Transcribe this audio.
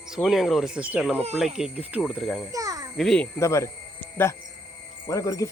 சோனியாங்கிற ஒரு சிஸ்டர் நம்ம பிள்ளைக்கு gift கொடுத்துருக்காங்க. விவி, இந்த பாரு, இந்தா உனக்கு ஒரு கிஃப்ட்.